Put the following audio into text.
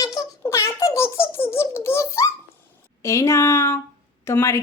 আমাকে দাও তো দেখি কি গিফট দিয়েছে। এই নাও তোমার।